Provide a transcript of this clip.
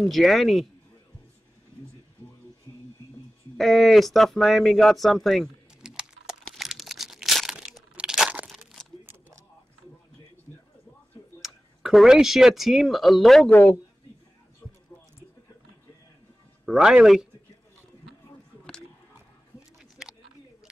Janny. Hey, Stuff Miami got something. Croatia team logo. Riley.